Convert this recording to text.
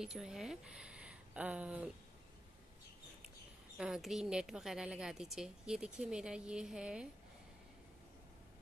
जो है green net वगैरह लगा दीजिए। ये देखिए मेरा ये है।